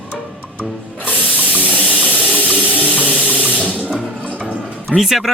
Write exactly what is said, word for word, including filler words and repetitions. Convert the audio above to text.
Misja